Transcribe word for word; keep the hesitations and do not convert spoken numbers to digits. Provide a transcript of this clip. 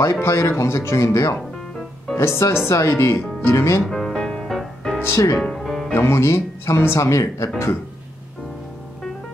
와이파이를 검색 중인데요. 에스에스아이디 이름인 칠 영문이 삼삼일 에프.